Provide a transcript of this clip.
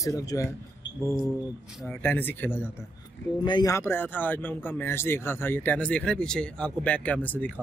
सिर्फ जो है वो टेनिस ही खेला जाता है। तो मैं यहाँ पर आया था आज, मैं उनका मैच देख रहा था। ये टेनिस देख रहे हैं पीछे, आपको बैक कैमरे से दिखा।